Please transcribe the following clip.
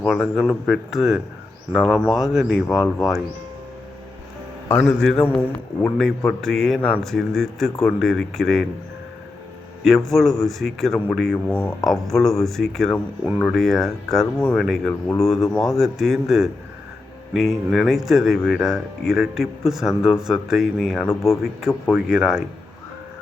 வளங்களும் பெற்று நலமாக நீ வாழ்வாய். அனுதினமும் உன்னை பற்றியே நான் சிந்தித்து கொண்டிருக்கிறேன். எவ்வளவு சீக்கிரம் முடியுமோ அவ்வளவு சீக்கிரம் உன்னுடைய கர்ம வினைகள் முழுவதுமாக தீர்ந்து நீ நினைத்ததை விட இரட்டிப்பு சந்தோஷத்தை நீ அனுபவிக்கப் போகிறாய்.